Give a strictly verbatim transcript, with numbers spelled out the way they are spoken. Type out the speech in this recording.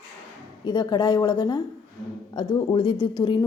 ಇದು ಕಡಾಯಿ ಒಳಗನ ಅದು ಉಳ್ದಿದ್ದು ತುರಿನೂ.